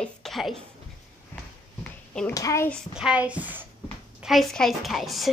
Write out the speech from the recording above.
Case. In case, case, case, case, case.